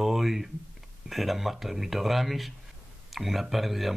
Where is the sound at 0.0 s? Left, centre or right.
Centre.